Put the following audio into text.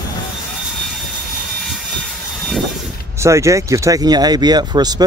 So Jack, you've taken your AB out for a spin.